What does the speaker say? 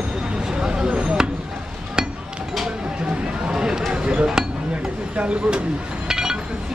খেয়াল করবি।